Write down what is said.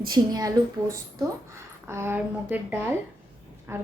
ঝিঙে আলু পোস্ত আর মুগের ডাল আর।